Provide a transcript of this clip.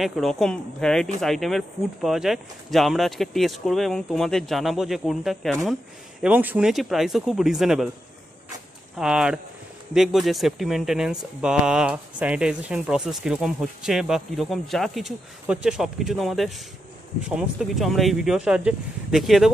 রকম ভ্যারাইটিস আইটেমের ফুড পাওয়া যায়, যা আমরা আজকে টেস্ট করবো এবং তোমাদের জানাবো যে কোনটা কেমন। এবং শুনেছি প্রাইসও খুব রিজনেবল। আর দেখবো যে সেফটি মেনটেনেন্স বা স্যানিটাইজেশন প্রসেস কীরকম হচ্ছে বা কীরকম যা কিছু হচ্ছে সব কিছু তোমাদের সমস্ত কিছু আমরা এই ভিডিওর সাহায্যে দেখিয়ে দেবো।